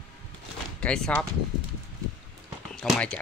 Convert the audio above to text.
Cái shop không ai trả.